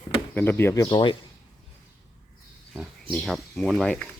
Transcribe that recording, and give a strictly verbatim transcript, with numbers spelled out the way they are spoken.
เป็นระเบียบเรียบร้อย อ่ะนี่ครับม้วนไว้